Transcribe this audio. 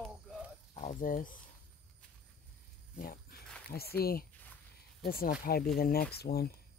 All this. Yeah. I see this one will probably be the next one.